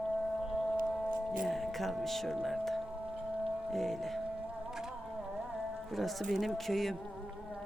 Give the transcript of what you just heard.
Ya kalmış şuralarda. Öyle. Burası benim köyüm.